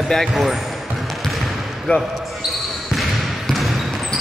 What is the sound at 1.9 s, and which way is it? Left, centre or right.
Speech, left.